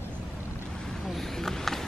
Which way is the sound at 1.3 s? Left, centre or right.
Centre.